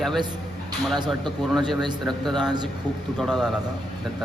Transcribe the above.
त्यावेळेस मला असं वाटतं कोरोनाच्या वेळेस रक्तदानाची खूप तुटवडा झाला होता.